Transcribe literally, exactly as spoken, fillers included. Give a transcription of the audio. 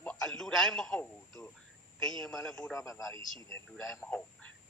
လူတိုင်းမဟုတ်ဘူး။ သူကရင်မှာလည်းဗုဒ္ဓဘာသာတွေရှိတယ်လူတိုင်းမဟုတ်။